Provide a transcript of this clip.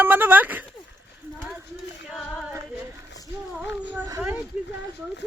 Bana bak. Gayet güzel balık.